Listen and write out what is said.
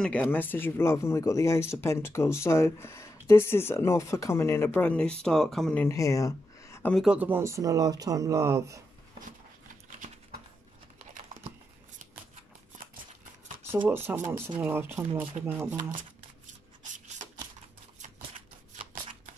To get a message of love, and we've got the Ace of Pentacles. So this is an offer coming in, a brand new start coming in here. And we've got the once in a lifetime love. So what's that once in a lifetime love about there?